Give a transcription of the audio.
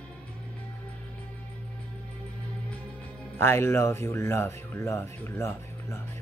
I love you, love you, love you, love you, love you.